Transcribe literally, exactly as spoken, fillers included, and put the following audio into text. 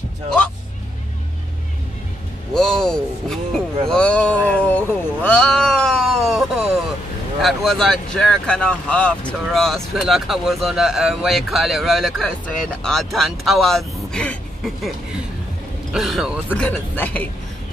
Whoa! Whoa! Whoa! Whoa! That was a jerk and a half to Ross. Feel like I was on a, um, what you call it, roller coaster in Alton Towers. What was I gonna say?